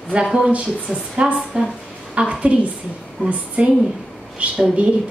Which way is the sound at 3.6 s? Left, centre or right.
Right.